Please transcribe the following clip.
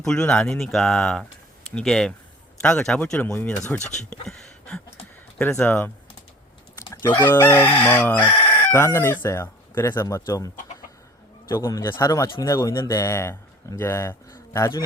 분류는 아니니까 이게 닭을 잡을 줄을 모릅니다, 솔직히. 그래서 조금 뭐 그한 건 있어요. 그래서 뭐 좀 조금 이제 사료만 축내고 있는데 이제 나중에.